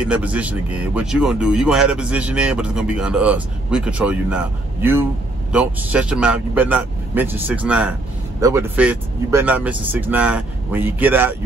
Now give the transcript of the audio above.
In that position again. What you gonna do, you gonna have that position in, but it's gonna be under us. We control you now. You don't shut your mouth. You better not mention 6ix9ine. That's what the feds, you better not mention 6ix9ine. When you get out, you